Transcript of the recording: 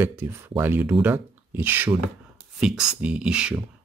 Effective. While you do that, it should fix the issue.